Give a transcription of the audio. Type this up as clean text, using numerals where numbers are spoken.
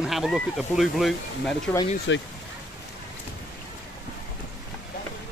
Have a look at the blue, blue Mediterranean Sea.